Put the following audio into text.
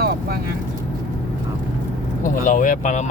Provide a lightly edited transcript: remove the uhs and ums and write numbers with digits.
อบว่างั้น โอ้เราแวะปั๊มน้ำ